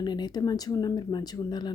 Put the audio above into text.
నేనైతే మంచిగా ఉన్నా, మీరు మంచిగా ఉండాలని.